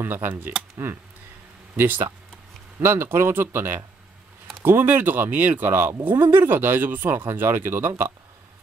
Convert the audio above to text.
んな感じ。うん。でした。なんでこれもちょっとね、ゴムベルトが見えるから、ゴムベルトは大丈夫そうな感じあるけど、なんか、